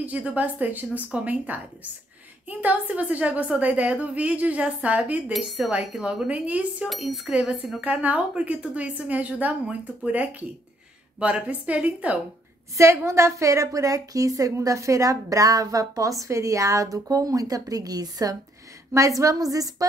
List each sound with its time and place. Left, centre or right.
0.0 s a woman's voice: centre
5.9 s a woman's voice: centre
6.9 s a woman's voice: centre
12.7 s a woman's voice: right
18.9 s a woman's voice: right